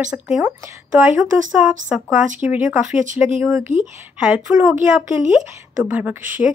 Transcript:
कर सकते हो। तो I hope दोस्तों आप सबको आज की वीडियो काफ़ी अच्छी लगी होगी, हेल्पफुल होगी आपके लिए। तो भर भर के शेयर।